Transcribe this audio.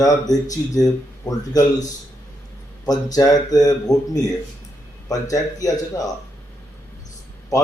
দেখছি যে পলিটিক্যাল পঞ্চায়েতে ভোট নিয়ে, পঞ্চায়েত কি আছে না,